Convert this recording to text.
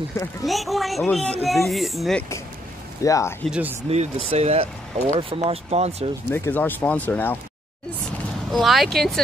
Nick wanted to be in this. The Nick. Yeah, he just needed to say that. A word from our sponsors. Nick is our sponsor now. Like and